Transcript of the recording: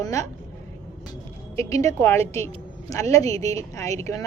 എഗ്ഗിന്റെ quality നല്ല രീതിയിൽ ആയിരിക്കും.